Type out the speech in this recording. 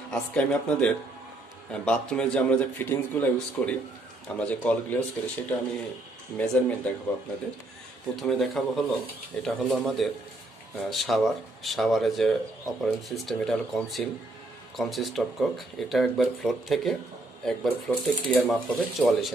আজকে আমি আপনাদের বাথরুমে যে আমরা যে ফিটিংসগুলো ইউজ করি, আমরা যে কলগুলো ইউজ করি, সেটা আমি মেজারমেন্ট দেখাবো আপনাদের। প্রথমে দেখাবো হলো, এটা হলো আমাদের শাওয়ারে যে অপারেটিং সিস্টেম, এটা হলো কনসিল স্টপকক। এটা একবার ফ্লোর থেকে ক্লিয়ার মাপ হবে 44।